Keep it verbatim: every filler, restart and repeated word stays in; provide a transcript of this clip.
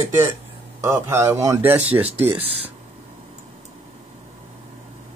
That up how I want. That's just this.